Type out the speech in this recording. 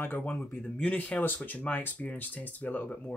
Lager. One would be the Munich Helles, which in my experience tends to be a little bit more